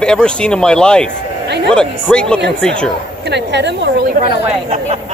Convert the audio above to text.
Ever seen in my life. I know, what a great looking creature. Can I pet him or will he run away?